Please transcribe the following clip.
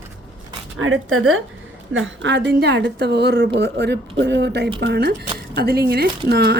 അടുത്തത് ഇതാ അതിന്റെ അടുത്ത വേറൊരു ഒരു ടൈപ്പാണ്. അതിലിങ്ങനെ.